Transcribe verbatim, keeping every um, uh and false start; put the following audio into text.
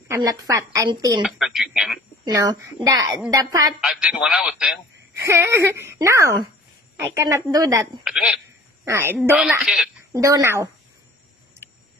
I'm not fat. I'm thin. I bet you can. No. The the fat. I did when I was thin. No. I cannot do that. I did. I do now. I was a kid. Do now.